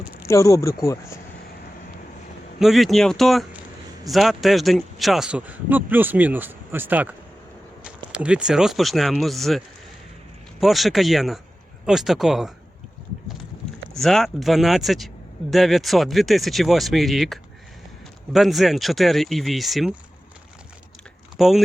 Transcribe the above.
Рубрику "Новітнє авто за тиждень часу". Ну, плюс-мінус. Ось так. Дивіться, розпочнемо з Porsche Cayenne. Ось такого. За 12 900. 2008 рік. Бензин 4,8. Повний.